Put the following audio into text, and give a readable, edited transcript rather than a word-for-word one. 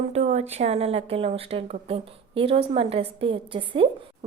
To our channel Akhil home style cooking. ఈరోజు మన recipe వచ్చేసి